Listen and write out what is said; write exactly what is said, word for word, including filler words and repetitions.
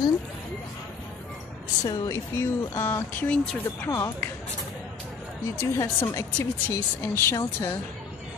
So if you are queuing through the park, you do have some activities and shelter.